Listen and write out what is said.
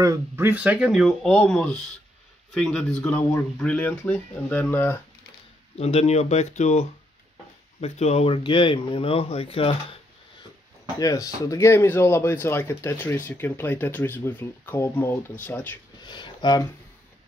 A brief second, you almost think that it's gonna work brilliantly, and then you're back to our game, you know, like yes. So the game is all about, it's like a Tetris. You can play Tetris with co-op mode and such.